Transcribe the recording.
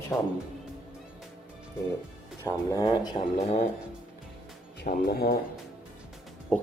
ฉ่ำ นี่ฉ่ำนะฮะฉ่ำนะฮะ ฉ่ำนะฮะ โอ